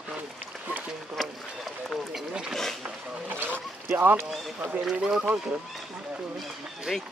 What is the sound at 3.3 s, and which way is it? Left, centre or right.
Boat, right.